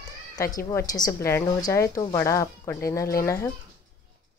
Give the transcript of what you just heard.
ताकि वो अच्छे से ब्लेंड हो जाए। तो बड़ा आपको कंटेनर लेना है।